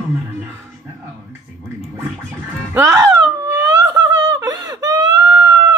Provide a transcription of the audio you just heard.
Not enough. Oh, let's see. What do you mean? What do you mean? Ah!